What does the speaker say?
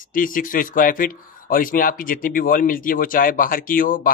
600 square feet. और इसमें आपकी जितनी भी वॉल मिलती है वो चाहे बाहर की हो।